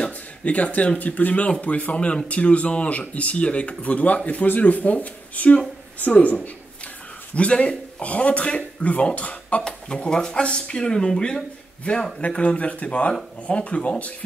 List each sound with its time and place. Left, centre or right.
0.0 s speech: left
6.1 s speech: left
9.6 s speech: centre